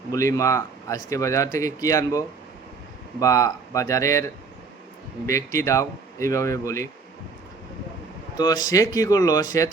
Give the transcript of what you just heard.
বলি, মা, আজকে বাজার থেকে কী আনবো বা বাজারের ব্যাগটি দাও, এইভাবে বলি। তো সে কী করলো, সে।